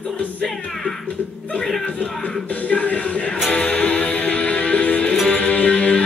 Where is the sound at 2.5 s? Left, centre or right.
Left.